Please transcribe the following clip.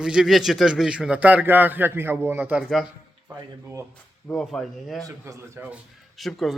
Wiecie, też byliśmy na targach. Jak, Michał, było na targach? Fajnie było. Było fajnie, nie? Szybko zleciało. Szybko.